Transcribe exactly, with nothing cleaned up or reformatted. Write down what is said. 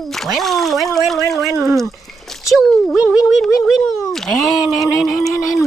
Wen wen wen wen wen. Chiu win win win win win. En en en en en en.